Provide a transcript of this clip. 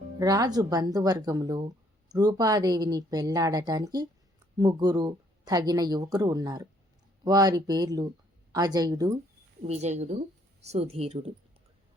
రాజు బంధువర్గంలో రూపాదేవిని పెళ్లాడటానికి ముగ్గురు తగిన యువకులు ఉన్నారు. వారి పేర్లు అజయుడు, విజయుడు, సుధీరుడు.